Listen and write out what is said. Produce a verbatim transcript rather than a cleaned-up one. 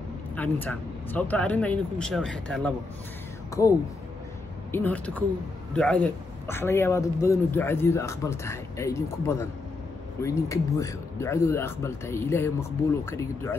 Arrintan sababta arrintan idinkugu sheega waxay tahay labo. Kow, in horta kow ducada waxaa laga yaabaa dad badan oo ducadeedu aqbal tahay ee idinku badan oo idinka buuxo, ducadooda aqbal tahay, Ilaahay maqbuul oo ka dhiga ducada.